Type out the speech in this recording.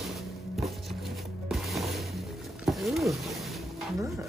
Ooh, look.